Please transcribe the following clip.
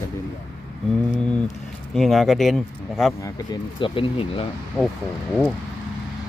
กระเด็น นี่งากระเด็นนะครับ งากระเด็นเกือบเป็นหินแล้ว โอ้โห